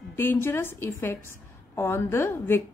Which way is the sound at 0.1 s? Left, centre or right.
Left.